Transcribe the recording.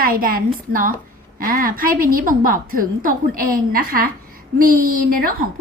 Guidance เนาะไพ่ใบนี้บ่งบอกถึงตัวคุณเองนะคะ มีในเรื่องของ